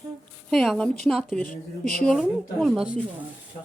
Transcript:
Hey Allah'ım, içine atıver. Bir şey olur mu? Olmaz.